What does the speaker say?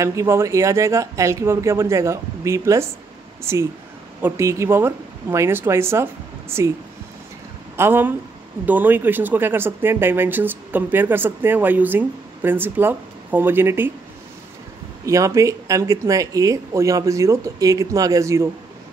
M की power ए आ जाएगा, L की पावर क्या बन जाएगा B plus सी, और टी की power minus twice of C। अब हम दोनों इक्वेशंस को क्या कर सकते हैं, डायमेंशंस कंपेयर कर सकते हैं by using principle of homogeneity. यहाँ पे m कितना है ए और यहाँ पे 0, तो a कितना आ गया 0।